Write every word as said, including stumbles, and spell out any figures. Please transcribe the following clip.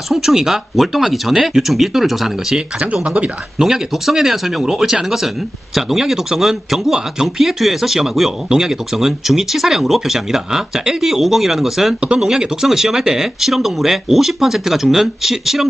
송충이가 월동하기 전에 유충 밀도를 조사하는 것이 가장 좋은 방법이다. 농약의 독성에 대한 설명으로 옳지 않은 것은, 자, 농약의 독성은 경구와 경피에 투여해서 시험하고요. 농약의 독성은 중위치사량으로 표시합니다. 자, 엘디 오십이라는 것은 어떤 농약의 독성을 시험할 때 실험 동물의 오십 퍼센트가 죽는 시, 실험